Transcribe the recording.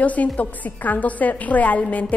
Intoxicándose realmente.